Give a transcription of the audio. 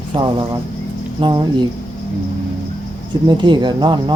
เช้าแล้วก็นั่งอีก 10 นาทีก็นอน